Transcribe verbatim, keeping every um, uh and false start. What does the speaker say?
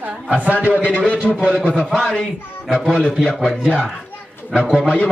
Asante wageni wetu, pole kwa safari na pole pia kwa njaa na kwa maio.